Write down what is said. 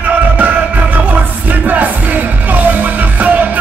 Not a man, but the voices keep asking. Born with the soul.